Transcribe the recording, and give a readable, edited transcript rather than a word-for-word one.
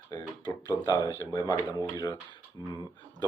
Plątałem się, moja Magda mówi, że do